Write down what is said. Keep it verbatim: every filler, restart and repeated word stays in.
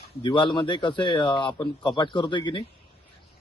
दिवालमध्ये कसं आहे, अं, आपण कपाट करतोय की नाही.